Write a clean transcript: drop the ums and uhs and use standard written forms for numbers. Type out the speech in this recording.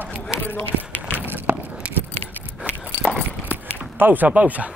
Pausa, pausa.